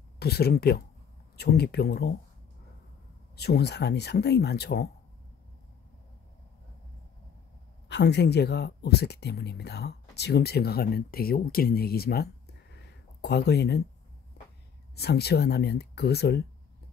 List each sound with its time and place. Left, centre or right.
0.2 s speech: left
3.3 s speech: left
7.9 s speech: left
12.7 s a sound: left
15.0 s speech: left